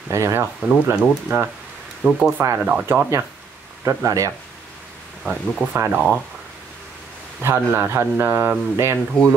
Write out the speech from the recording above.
Đây, thấy không? Cái nút là nút cốt pha là đỏ chót nha, rất là đẹp. Rồi, nút cốt pha đỏ, thân là thân đen thui.